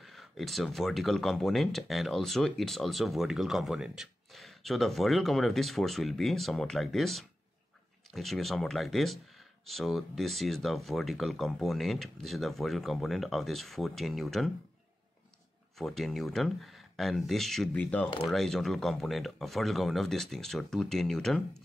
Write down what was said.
It's a vertical component and also it's also vertical component. So the vertical component of this force will be somewhat like this. It should be somewhat like this. So this is the vertical component. This is the vertical component of this 14 Newton, 14 Newton, and this should be the horizontal component, vertical component of this thing. So 210 Newton.